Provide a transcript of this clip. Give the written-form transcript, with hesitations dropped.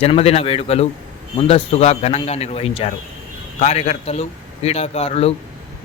జన్మదిన వేడుకలు ముందస్తుగా ఘనంగా నిర్వహించారు. కార్యకర్తలు, క్రీడాకారులు.